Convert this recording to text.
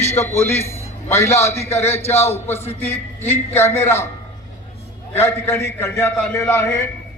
वरिष्ठ पोलीस महिला अधिकाऱ्याच्या उपस्थितीत इन कॅमेरा या ठिकाणी करण्यात आलेला आहे.